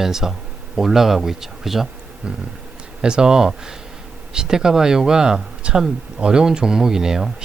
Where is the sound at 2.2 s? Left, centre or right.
Centre.